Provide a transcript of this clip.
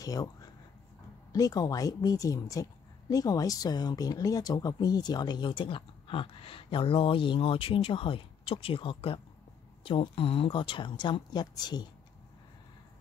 橋呢個位 V 字唔織，呢個位上邊呢一組嘅 V 字我哋要織啦嚇，由內而外穿出去，捉住個腳，做五個長針一次。